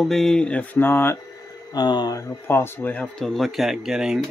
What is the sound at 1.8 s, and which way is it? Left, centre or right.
Speech, left.